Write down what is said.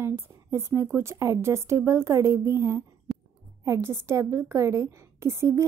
Friends, इसमें कुछ adjustable कड़े भी हैं। एडजस्टेबल कड़े किसी भी।